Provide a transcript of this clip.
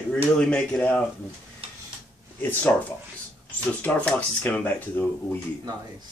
Really make it out. It's Star Fox. So Star Fox is coming back to the Wii U. Nice.